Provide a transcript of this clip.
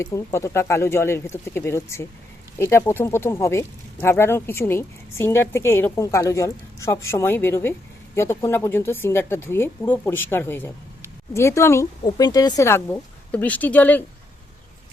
দেখুন কতটা কালো জলের ভেতর থেকে বেরোচ্ছে। এটা প্রথম প্রথম হবে, ঘাবড়ানোর কিছু নেই। সিন্ডার থেকে এরকম কালো জল সব সময় বেরোবে, যতক্ষণ না পর্যন্ত সিন্ডারটা ধুয়ে পুরো পরিষ্কার হয়ে যাবে। যেহেতু আমি ওপেন টেরেসে রাখবো, তো বৃষ্টির জলে।